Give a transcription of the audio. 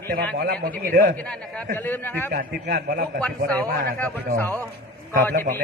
แต่ว่าหมอลำบ่มีเด้อ ที่นั่นนะครับอย่าลืมนะครับ ติดการติดงานหมอลำ ทุกวัน กับสิบ่ได้มา เสาร์นะครับวัน พี่น้อง เสาร์ก็จะมี